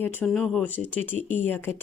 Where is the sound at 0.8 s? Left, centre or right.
Left.